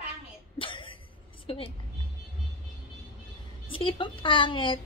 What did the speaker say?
Pangit. Sino pangit?